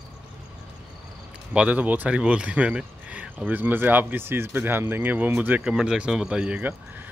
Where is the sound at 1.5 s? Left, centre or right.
Centre.